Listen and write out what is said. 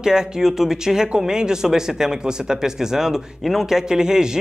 Quer que o YouTube te recomende sobre esse tema que você está pesquisando e não quer que ele registre